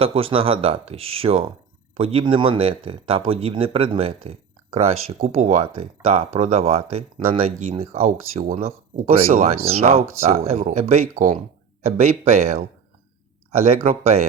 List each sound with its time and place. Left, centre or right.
0.0 s speech: right